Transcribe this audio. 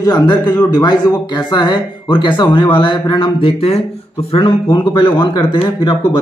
जो अंदर के जो डिवाइस है वो कैसा है और कैसा होने वाला है फ्रेंड हम देखते हैं। तो फ्रेंड हम फोन को पहले ऑन करते हैं, फिर आपको।